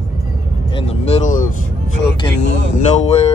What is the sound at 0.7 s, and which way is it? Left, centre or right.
Speech, centre.